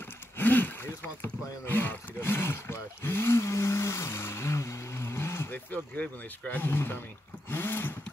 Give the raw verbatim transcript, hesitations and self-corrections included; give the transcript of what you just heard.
He just wants to play in the rocks. He doesn't want to splash you. They feel good when they scratch his tummy.